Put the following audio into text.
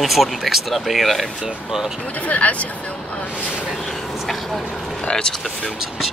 Comfort met extra beenruimte, maar... Je moet even het uitzicht filmen. Oh, dat is weg. Het is echt gewoon... Het uitzicht en film, zeg.